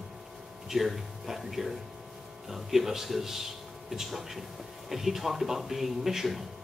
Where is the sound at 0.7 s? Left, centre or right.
Centre.